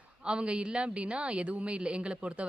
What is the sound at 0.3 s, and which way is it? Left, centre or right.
Speech, right.